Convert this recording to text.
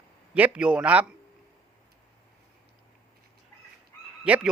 เย็บอยู่นะครับ เย็บอยู